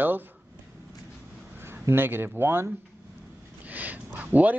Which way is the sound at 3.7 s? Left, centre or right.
Right.